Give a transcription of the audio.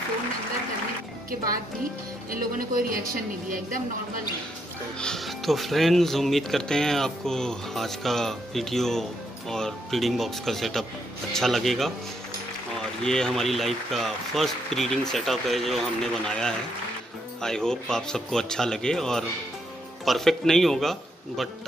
Phone अंदर करने के बाद भी इन लोगों ने कोई रिएक्शन नहीं दिया, एकदम नॉर्मल है। तो फ्रेंड्स, उम्मीद करते हैं आपको आज का वीडियो और ब्रीडिंग बॉक्स का सेटअप अच्छा लगेगा। और ये हमारी लाइफ का first breeding setup है जो हमने बनाया है। I hope आप सबको अच्छा लगे और परफेक्ट नहीं होगा बट।